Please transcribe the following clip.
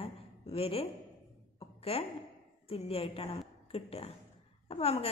ഇവർ ഒക്കെ തുല്യമായിട്ടാണ് കിട്ടുക. അപ്പോൾ നമുക്ക്.